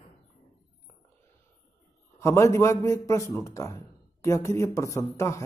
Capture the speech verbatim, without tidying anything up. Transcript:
हमारे दिमाग में एक प्रश्न उठता है कि आखिर ये प्रसन्नता है।